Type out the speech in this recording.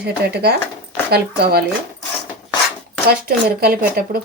కలిసేటట్టుగా కలుపుకోవాలి. ఫస్ట్ మీరు కలిపేటప్పుడు.